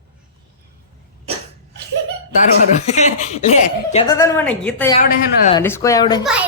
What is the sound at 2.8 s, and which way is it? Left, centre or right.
Speech, left.